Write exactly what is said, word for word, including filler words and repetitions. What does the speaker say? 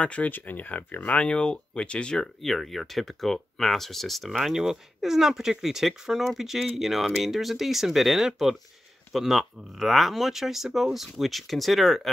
Cartridge, and you have your manual, which is your your your typical Master System manual. It's not particularly thick for an R P G, you know, I mean, there's a decent bit in it, but but not that much, I suppose, which consider.